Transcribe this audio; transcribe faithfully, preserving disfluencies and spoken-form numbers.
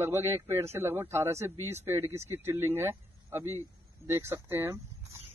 लगभग एक पेड़ से लगभग अठारह से बीस पेड़ की इसकी टिल्लिंग है, अभी देख सकते हैं।